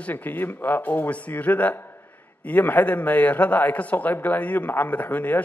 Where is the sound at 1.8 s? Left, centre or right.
Left.